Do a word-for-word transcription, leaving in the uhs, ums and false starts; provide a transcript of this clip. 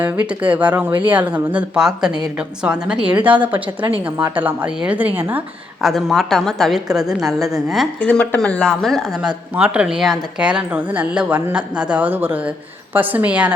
வீட்டுக்கு வரவங்க வெளி ஆளுங்க வந்து அதை பார்க்க நேரிடும். ஸோ அந்த மாதிரி எழுதாத பட்சத்தில் நீங்கள் மாட்டலாம். அது எழுதுறீங்கன்னா அது மாட்டாமல் தவிர்க்கிறது நல்லதுங்க. இது மட்டும் இல்லாமல் அந்த மாற்றம் இல்லையா, அந்த கேலண்டர் வந்து நல்ல வண்ண, அதாவது ஒரு பசுமையான.